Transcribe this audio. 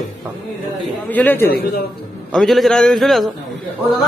আমি চলে যাচ্ছি এদিকে, আমি চলে যাচ্ছি, রায় চলে আসো।